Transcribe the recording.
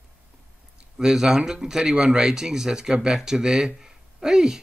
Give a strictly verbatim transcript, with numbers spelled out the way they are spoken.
There's a hundred thirty-one ratings. Let's go back to there. Hey.